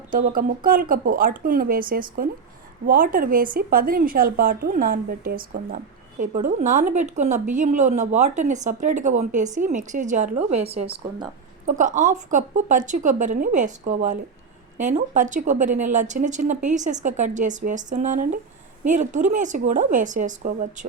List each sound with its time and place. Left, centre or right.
0.1 s a woman's voice: right